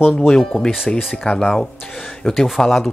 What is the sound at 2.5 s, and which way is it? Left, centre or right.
Speech, centre.